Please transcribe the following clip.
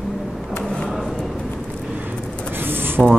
Four.